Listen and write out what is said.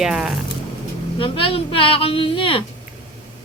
Siyempre, lumpia kanina.